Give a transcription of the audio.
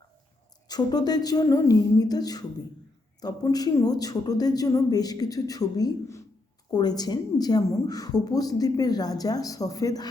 ছোটদের জন্য নির্মিত ছবি। তপন সিংহ ছোটদের জন্য বেশ কিছু ছবি করেছেন, যেমন সবুজ দ্বীপের রাজা, সফেদ।